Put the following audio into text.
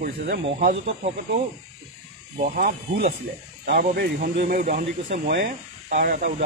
কৰিছে যে মহাজোঁটত থকাটো মহা ভুল আছিলে। তাৰ বাবে ৰিহণ দৈমাৰী উদাহৰণ দি কৈছে, ময়ে তাৰ এটা উদাহৰণ।